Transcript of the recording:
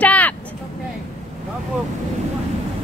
Stopped. Okay. Don't move.